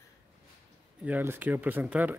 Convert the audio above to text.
Ya les quiero presentar.